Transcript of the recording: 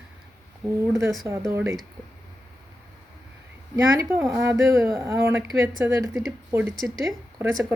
കൂടുതൽ സ്വാദോടെ ഇരിക്കും. ഞാനിപ്പോൾ അത് ഉണക്കി വെച്ചതെടുത്തിട്ട് പൊടിച്ചിട്ട് കുറേശ്ശെ.